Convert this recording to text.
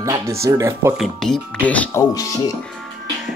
Not deserve that fucking deep dish. Oh shit.